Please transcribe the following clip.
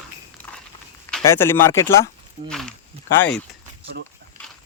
काय चालली मार्केटला? काय आहेत?